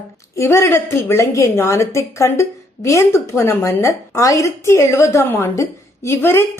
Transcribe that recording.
இவரிடத்தில் விளங்கிய ஞானத்தைக் கண்டு வியந்து போன மன்னர் 1070ஆம் ஆண்டு இவரே